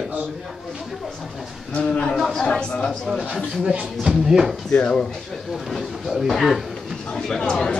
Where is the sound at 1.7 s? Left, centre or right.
Left.